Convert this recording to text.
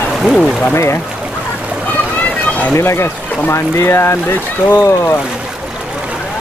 Rame ya. Nah, inilah guys, pemandian Big Stone.